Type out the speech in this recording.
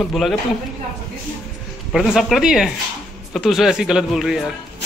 मत बोला कर तू। बर्तन साफ कर दिए तो तू उसे ऐसी गलत बोल रही है यार।